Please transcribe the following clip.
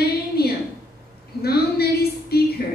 Albanian non-native speaker.